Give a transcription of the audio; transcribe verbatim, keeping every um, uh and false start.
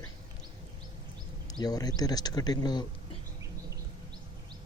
ఎవరైతే రెస్ట్ కటింగ్లో.